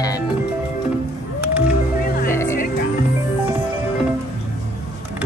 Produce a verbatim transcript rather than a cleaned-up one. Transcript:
Three lines straight across.